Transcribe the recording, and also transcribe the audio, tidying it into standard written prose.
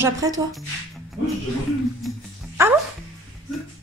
Après, toi? Oui, j'ai déjà mangé. Ah bon?